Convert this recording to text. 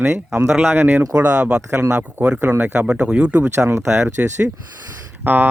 అందరిలాగా నేను కూడా బతకాలని నాకు కోరికలు ఉన్నాయి కాబట్టి ఒక యూట్యూబ్ ఛానల్ తయారు చేసి.